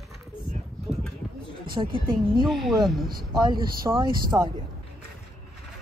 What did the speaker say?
Isso aqui tem 1000 anos, olha só a história.